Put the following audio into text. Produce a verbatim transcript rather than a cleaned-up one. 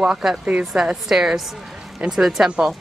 Walk up these uh, stairs into the temple.